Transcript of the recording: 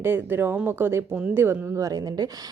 ഇത് രോമൊക്കെ അതേ പൊന്തി വന്നു എന്ന് പറയുന്നുണ്ട്.